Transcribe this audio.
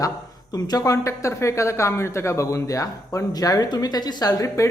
तुमच्या कॉन्टॅक्टतर्फे एखादं काम मिळतं का बघून द्या. पण ज्यावेळी तुम्ही त्याची सॅलरी पेड.